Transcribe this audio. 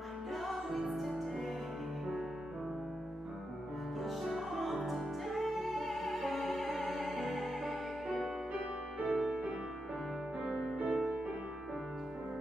I know it's today. He'll show up today.